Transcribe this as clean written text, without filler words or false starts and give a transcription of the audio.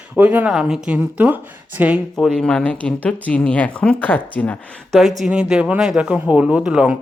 ওই জন্য আমি কিন্তু সেই পরিমাণে কিন্তু চিনি এখন খাচ্ছি না, তাই চিনি দেবো না। এই দেখো হলুদ লঙ্কা।